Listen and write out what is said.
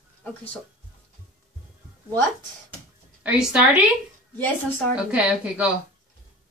Okay, so what? Are you starting? Yes, I'm starting. Okay, go.